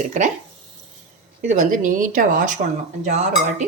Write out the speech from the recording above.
இருக்கிறேன். இது வந்து நீட்டாக வாஷ் பண்ணணும். 5-6 வாட்டி.